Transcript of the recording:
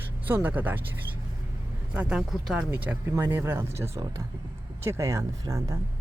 Sonuna kadar çevir. Zaten kurtarmayacak, bir manevra alacağız oradan. Çek ayağını frenden.